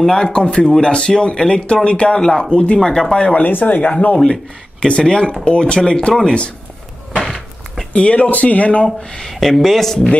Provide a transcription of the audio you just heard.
Una configuración electrónica, la última capa de valencia de gas noble, que serían 8 electrones. Y el oxígeno, en vez de